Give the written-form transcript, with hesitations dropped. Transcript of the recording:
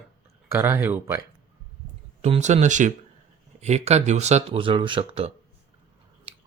करा हे उपाय, तुमचं नशीब एका दिवसात उजळू शकतं.